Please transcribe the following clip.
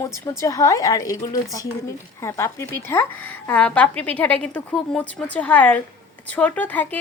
মুচমুচে হয়। আর এগুলো ঝিলমিল, হ্যাঁ পাপড়ি পিঠা, পাপড়ি পিঠাটা কিন্তু খুব মুচমুচে হয় আর ছোট থাকে।